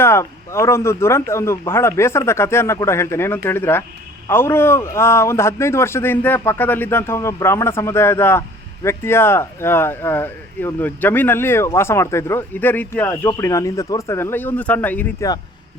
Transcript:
ಅವರ ಒಂದು ದುರಂತ, ಒಂದು ಬಹಳ ಬೇಸರದ ಕಥೆಯನ್ನು ಕೂಡ ಹೇಳ್ತೇನೆ. ಏನು ಅಂತ ಹೇಳಿದರೆ, ಅವರು ಒಂದು 15 ವರ್ಷದ ಹಿಂದೆ ಪಕ್ಕದಲ್ಲಿದ್ದಂಥ ಒಂದು ಬ್ರಾಹ್ಮಣ ಸಮುದಾಯದ ವ್ಯಕ್ತಿಯ ಈ ಒಂದು ಜಮೀನಲ್ಲಿ ವಾಸ ಮಾಡ್ತಾಯಿದ್ರು. ಇದೇ ರೀತಿಯ ಜೋಪಡಿ ನಾನು ಹಿಂದೆ ತೋರಿಸ್ತಾ ಇದ್ದೇನಲ್ಲ, ಈ ಒಂದು ಸಣ್ಣ ಈ ರೀತಿಯ.